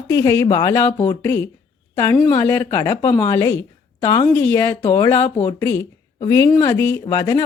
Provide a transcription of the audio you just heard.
கார்த்திகை பாலா போற்றி, தன்மலர் கடப்பமாலை தாங்கிய தோளா போற்றி, விண்மதி வதன.